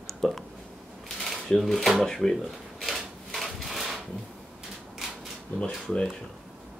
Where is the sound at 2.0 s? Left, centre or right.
Centre.